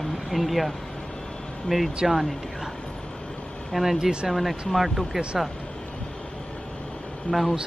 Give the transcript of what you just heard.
India मेरी जान India. Canon G7X Mark II के साथ मैं हूँ।